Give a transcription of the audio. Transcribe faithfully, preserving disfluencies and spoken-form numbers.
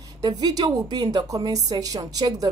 The video will be in the comment section. Check the